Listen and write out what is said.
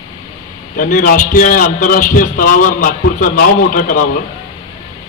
त्यांनी राष्ट्रीय आणि आंतरराष्ट्रीय स्तरावर नागपूरचं नाव मोठं करावं.